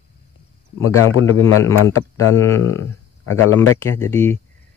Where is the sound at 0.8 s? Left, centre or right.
Left.